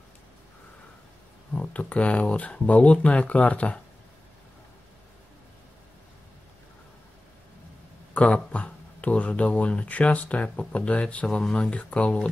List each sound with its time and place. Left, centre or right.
1.5 s speech: left
8.1 s speech: left